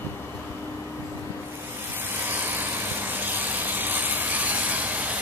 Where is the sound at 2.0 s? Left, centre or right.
Right.